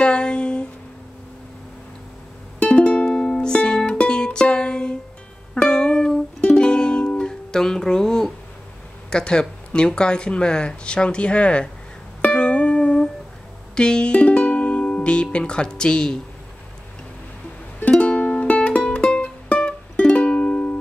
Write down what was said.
ใจ สิ่งที่ใจ รู้ดี ตรงรู้ กระเถิบนิ้วก้อยขึ้นมาช่องที่ 5 รู้ ดี D เป็นคอร์ด G